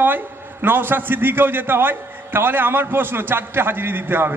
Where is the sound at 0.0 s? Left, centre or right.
Right.